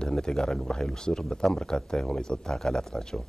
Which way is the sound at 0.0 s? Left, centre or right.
Centre.